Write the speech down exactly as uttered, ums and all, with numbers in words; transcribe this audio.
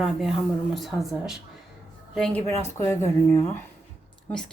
Kurabiye hamurumuz hazır. Rengi biraz koyu görünüyor. Mis.